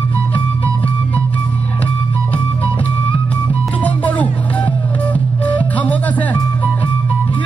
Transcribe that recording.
বড়ো খামত আছে।